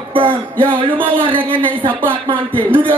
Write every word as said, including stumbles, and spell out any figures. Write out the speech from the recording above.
Man. Yow, lu ma war rek ngeen ne it's a bad man thing. Ñu.